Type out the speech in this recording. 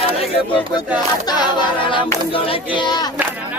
அழகு பூக்குத்து அத்தா வரலாம் பூஞ்சோலைக்கு.